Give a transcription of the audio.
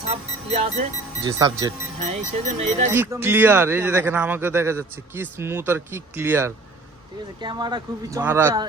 ইয়ে আছে। জি, সাবজেক্ট। হ্যাঁ, এই সেজন্য এটা কি ক্লিয়ার, এই যে দেখেন আমাকে দেখা যাচ্ছে, কি স্মুথ আর কি ক্লিয়ার। ঠিক আছে, ক্যামেরাটা খুবই চমৎকার।